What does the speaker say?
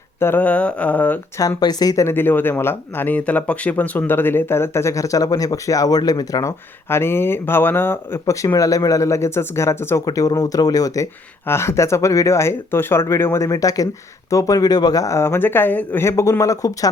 तर छान पैसेही त्याने दिले होते मला आणि त्याला पक्षी पण सुंदर दिले. त्याच्या घरच्याला पण हे पक्षी आवडले मित्रांनो. आणि भावानं पक्षी मिळाले मिळाले लगेचच घराच्या चौकटीवरून उतरवले होते. त्याचा पण व्हिडिओ आहे, तो शॉर्ट व्हिडिओमध्ये मी टाकेन, तो पण व्हिडिओ बघा. म्हणजे काय आहे, हे बघून मला खूप छान.